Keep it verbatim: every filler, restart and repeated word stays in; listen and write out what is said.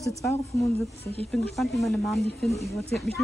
Kostet zwei Euro fünfundsiebzig. Ich bin gespannt, wie meine Mom die finden wird. Sie hat mich nur